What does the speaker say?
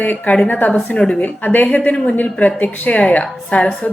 കഠിന തപസ്സിനൊടുവിൽ അദ്ദേഹത്തിന് മുന്നിൽ പ്രത്യക്ഷയായ സരസ്വതി.